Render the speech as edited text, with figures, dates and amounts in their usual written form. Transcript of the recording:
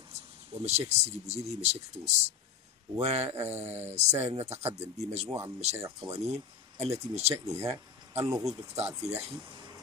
ومشاكل سيدي بوزيد هي مشاكل تونس، وسنتقدم بمجموعة من مشاريع القوانين التي من شأنها النهوض بالقطاع الفلاحي.